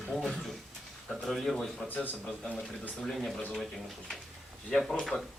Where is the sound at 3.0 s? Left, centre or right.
Centre.